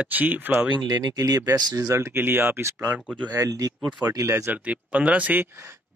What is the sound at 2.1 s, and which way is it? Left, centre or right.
Speech, right.